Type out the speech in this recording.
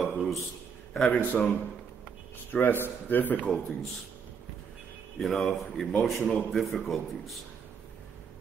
Who's having some stress difficulties, you know, emotional difficulties.